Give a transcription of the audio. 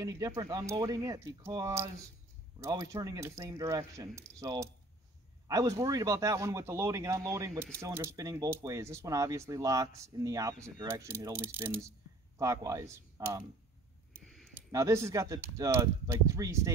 Any different unloading it because we're always turning in the same direction. So I was worried about that one with the loading and unloading with the cylinder spinning both ways. This one obviously locks in the opposite direction. It only spins clockwise. Now this has got the like three